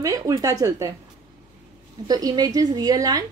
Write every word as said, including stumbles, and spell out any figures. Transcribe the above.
में उल्टा चलता है। तो image is real and.